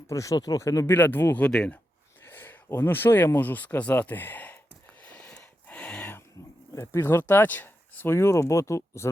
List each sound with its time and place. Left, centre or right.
0.1 s speech: left
0.9 s speech: left
1.5 s speech: centre
2.2 s speech: left
5.0 s a sound: centre
6.7 s speech: left